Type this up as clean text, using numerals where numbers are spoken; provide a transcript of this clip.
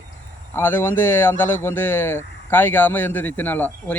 அது வந்து அந்தளவுக்கு வந்து காய்க்காமல் இருந்தது இத்தனை நாளாக. ஒரு.